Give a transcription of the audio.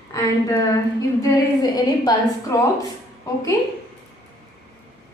And if there is any pulse crops, okay.